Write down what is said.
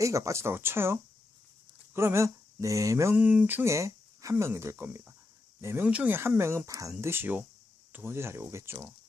A가 빠졌다고 쳐요. 그러면 4명 중에 1명이 될 겁니다. 4명 중에 1명은 반드시요, 두 번째 자리에 오겠죠.